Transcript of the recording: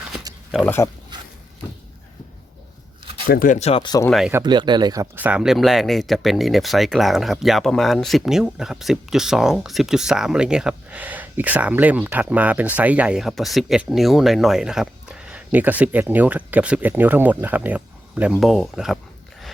เอาละครับ เพื่อนๆชอบทรงไหนครับเลือกได้เลยครับสามเล่มแรกนี่จะเป็นอีเนบไซส์กลางนะครับ ยาวประมาณ 10 นิ้วนะครับ 10.2 10.3 อะไรเงี้ยครับ อีก 3 เล่มถัดมาเป็นไซส์ใหญ่ครับ 11 นิ้วหน่อยๆนะครับ นี่ก็ 11 นิ้วเกือบ 11 นิ้วทั้งหมดนะครับเนี่ยครับแลมโบ้นะครับ